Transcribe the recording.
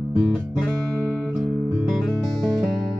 (no speech)